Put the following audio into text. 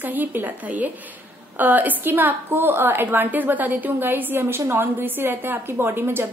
का ही पिला था ये। इसकी मैं आपको एडवांटेज बता देती हूँ गाइज। ये हमेशा नॉन ग्रीसी रहता है आपकी बॉडी में जब।